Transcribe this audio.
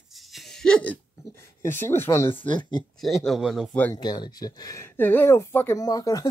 Shit. She was from the city. She ain't no fucking county shit. There ain't no fucking marker.